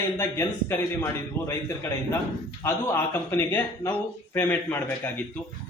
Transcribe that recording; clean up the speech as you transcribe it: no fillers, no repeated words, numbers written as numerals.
ಗೆಲ್ಸ್ ಖರೀದಿ ಮಾಡಿದ್ವು ರೈತರ ಕಡೆಯಿಂದ, ಅದು ಆ ಕಂಪನಿಗೆ ನಾವು ಪೇಮೆಂಟ್ ಮಾಡಬೇಕಾಗಿತ್ತು.